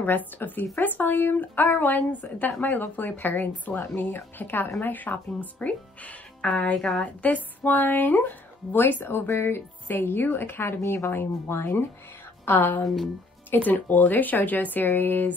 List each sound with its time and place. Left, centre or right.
0.0 s a woman's voice: left
6.8 s a woman's voice: centre
7.2 s a woman's voice: left
8.7 s a woman's voice: left
12.5 s a woman's voice: left